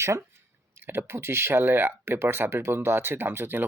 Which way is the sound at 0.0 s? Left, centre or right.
Right.